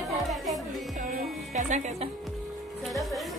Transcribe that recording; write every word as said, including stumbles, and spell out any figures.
Gak usah, gak usah.